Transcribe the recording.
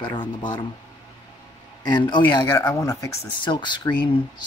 better on the bottom. And oh yeah, I want to fix the silk screen.